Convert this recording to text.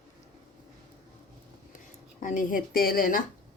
आणि हे तेल आहे ना.